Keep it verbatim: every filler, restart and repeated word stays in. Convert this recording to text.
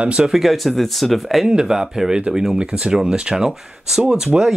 Um, so if we go to the sort of end of our period that we normally consider on this channel, swords were